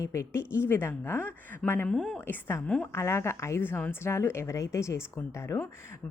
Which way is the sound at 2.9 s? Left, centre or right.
Left.